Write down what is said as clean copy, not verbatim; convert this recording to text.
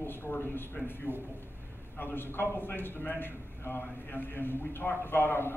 Stored in the spent fuel pool. Now there's a couple things to mention, and we talked about on